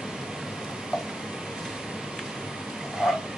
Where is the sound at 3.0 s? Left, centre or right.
Centre.